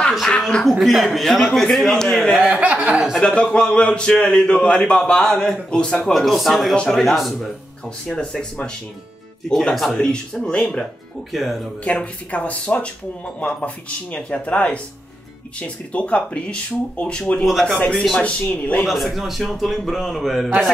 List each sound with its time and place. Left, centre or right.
0.7 s a man's voice: centre
2.3 s speech: right
3.2 s a man's voice: centre
6.0 s a man's voice: centre
8.1 s a man's voice: centre
11.3 s a man's voice: centre
11.8 s speech: left
17.5 s a man's voice: centre
17.7 s a man's voice: centre
18.9 s a man's voice: centre